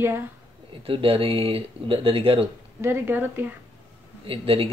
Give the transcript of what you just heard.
Iya. Itu dari Garut. Dari Garut ya. Dari.